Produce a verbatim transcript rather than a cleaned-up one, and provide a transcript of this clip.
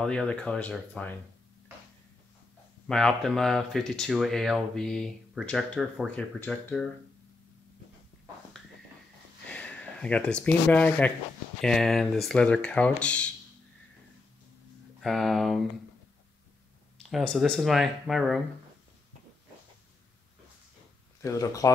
All the other colors are fine. My Optima fifty-two A L V projector, four K projector. I got this beanbag and this leather couch. Um, oh, so this is my, my room. The little closet.